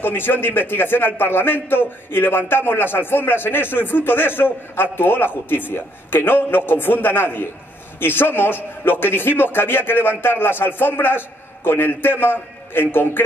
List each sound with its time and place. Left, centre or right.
0.0 s a man's voice: left